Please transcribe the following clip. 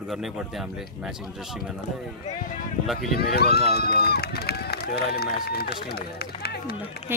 गर्नै पर्थ्यो हामीले म्याच इन्ट्रेस्टिङ गर्नलाई। लकिली मेरै बलमा आउट भयो, त्यही भएर अहिले म्याच इन्ट्रेस्टिङ भइरहेको छ। ल।